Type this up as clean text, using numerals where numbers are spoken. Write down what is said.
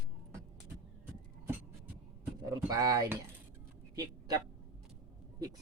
ใส่ลงไปเนี่ย พริกกับ พริก